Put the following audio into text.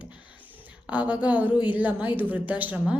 ಆವಾಗ ಅವರು, ಇಲ್ಲಮ್ಮ, ಇದು ವೃದ್ಧಾಶ್ರಮ.